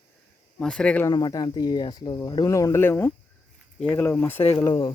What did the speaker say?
మసరేగలు అనమాట. అంత అసలు అడవులో ఉండలేము. ఈగలు మసరేగలు.